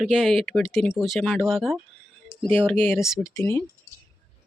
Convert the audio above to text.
ಇಟ್ಬಿಡ್ತೀನಿ. ಪೂಜೆ ಮಾಡುವಾಗ ದೇವ್ರಿಗೆ ಏರಿಸ್ಬಿಡ್ತೀನಿ.